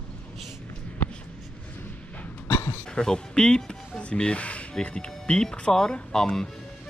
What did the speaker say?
Von Piep sind wir Richtung Piep gefahren. Am